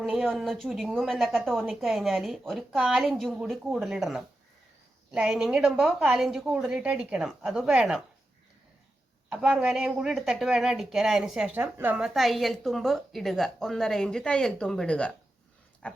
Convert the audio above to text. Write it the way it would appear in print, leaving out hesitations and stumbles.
തുണി ഒന്ന് ചുരുങ്ങുമെന്നൊക്കെ തോന്നിക്കഴിഞ്ഞാൽ ഒരു കാലിഞ്ചും കൂടി കൂടുതലിടണം. ലൈനിങ് ഇടുമ്പോൾ കാലിഞ്ച് കൂടുതലിട്ട് അടിക്കണം, അത് വേണം. അപ്പോൾ അങ്ങനെയും കൂടി എടുത്തിട്ട് വേണം അടിക്കാൻ. അതിന് ശേഷം നമ്മൾ തയ്യൽ തുമ്പ് ഇടുക, 1.5 ഇഞ്ച് തയ്യൽ തുമ്പ് ഇടുക.